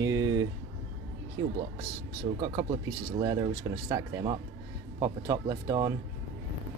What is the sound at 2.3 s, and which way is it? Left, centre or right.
Speech, centre.